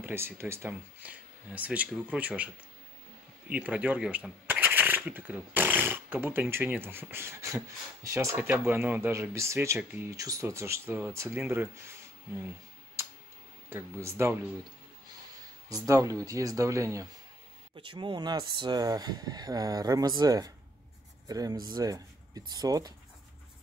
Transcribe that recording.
Компрессии. То есть там свечки выкручиваешь и продергиваешь там, как будто ничего нету. Сейчас хотя бы оно даже без свечек, и чувствуется, что цилиндры как бы сдавливают, есть давление. Почему у нас РМЗ 500?